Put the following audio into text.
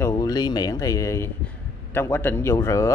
Ly miệng thì trong quá trình dù rửa.